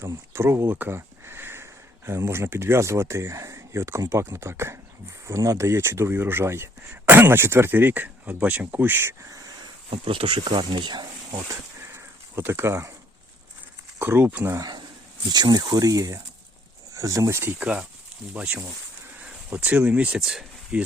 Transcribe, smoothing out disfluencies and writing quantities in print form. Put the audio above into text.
Там проволока, можна підв'язувати, і от компактно так. Вона дає чудовий урожай. На четвертий рік, от бачимо кущ, от просто шикарний. От така крупна, нічим не хворіє, зимостійка. Бачимо. От цілий місяць. І